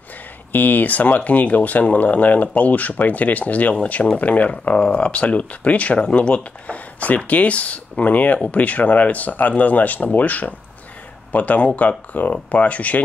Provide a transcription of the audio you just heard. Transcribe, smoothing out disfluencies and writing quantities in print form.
И сама книга у Сэндмана, наверное, получше, поинтереснее сделана, чем, например, Абсолют Притчера. Но вот slipcase мне у Притчера нравится однозначно больше, потому как по ощущениям